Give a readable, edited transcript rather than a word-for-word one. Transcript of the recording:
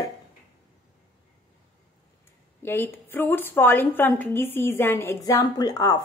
Eighth, fruits falling from trees is an example of.